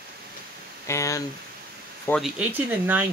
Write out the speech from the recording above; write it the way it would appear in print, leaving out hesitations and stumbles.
And for the 18-9